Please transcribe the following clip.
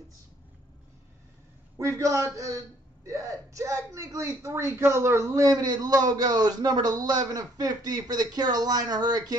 We've got technically three-color limited logos, numbered 11 of 50 for the Carolina Hurricanes.